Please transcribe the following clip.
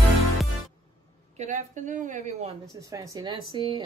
Good afternoon, everyone. This is Fancy Nancy,